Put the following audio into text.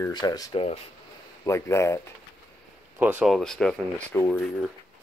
Has stuff like that, plus all the stuff in the store here.